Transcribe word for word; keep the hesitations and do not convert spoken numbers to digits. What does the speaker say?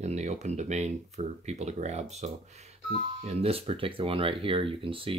in the open domain for people to grab. So in this particular one right here, you can see